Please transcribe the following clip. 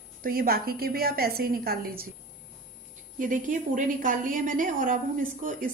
तो ये बाकी के भी आप ऐसे ही निकाल लीजिए। ये देखिए पूरे निकाल लिए मैंने और अब हम इसको इस